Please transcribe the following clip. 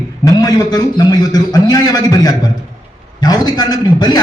ನಮ್ಮ ಯುವಕರು, ನಮ್ಮ ಯುವತಿಯರು ಅನ್ಯಾಯವಾಗಿ ಬಲಿಯಾಗಬಾರ್ದು. ಯಾವುದೇ ಕಾರಣಕ್ಕೂ ನೀವು ಬಲಿ.